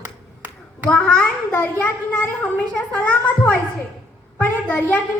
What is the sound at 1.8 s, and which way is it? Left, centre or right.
A child's voice, left.